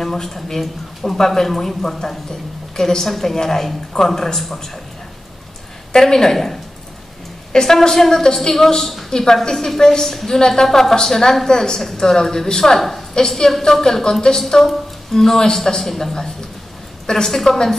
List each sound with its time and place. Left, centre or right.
0.0 s a woman's voice: centre
5.9 s a woman's voice: centre
6.3 s a woman's voice: centre
7.5 s a woman's voice: centre
17.3 s a woman's voice: centre